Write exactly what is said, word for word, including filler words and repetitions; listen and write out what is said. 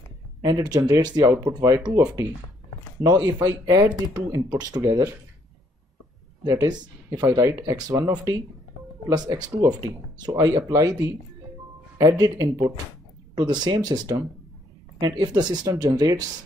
and it generates the output y two of t. Now if I add the two inputs together, that is, if I write x one of t plus x two of t, so I apply the added input to the same system, and if the system generates